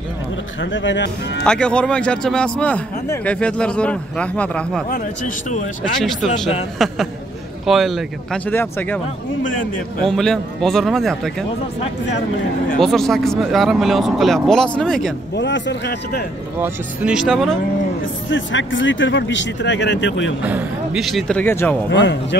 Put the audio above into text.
Buni qanday bayram? Aka, hormang, charchamayapsizmi? Kayfiyatlar zo'rmi? Rahmat, rahmat. Mana uchinchi tug'ish. Uchinchi tug'ishi. Qoyil lekin. Qancha deyapsiz aka buni? 10 million deyapman. 10 million. Bozor nima deyapti aka? Bozor 8,5 million. Bozor 8,5 million so'm qilyapti. Bolasi nima ekan? Bolasi urg'achida. Urg'ochi. Suti nechta buni? Suti 8 litr bor, 5 litr garantiya qo'yaman. 5 litrga javob, ha?